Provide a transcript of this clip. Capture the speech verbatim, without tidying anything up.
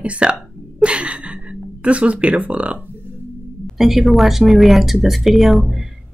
So this was beautiful though. Thank you for watching me react to this video.